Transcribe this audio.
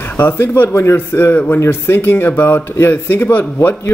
Think about when you're thinking about, think about what